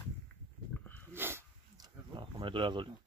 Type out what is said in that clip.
Acum mai durează.